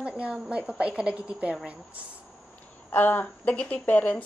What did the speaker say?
Nga maipapaay kadagiti parents? Dagiti parents.